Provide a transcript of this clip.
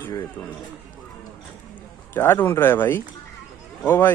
क्या ढूंढ रहा है भाई? ओ भाई।